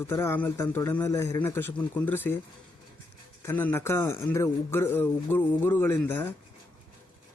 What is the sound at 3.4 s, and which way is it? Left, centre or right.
Speech, centre.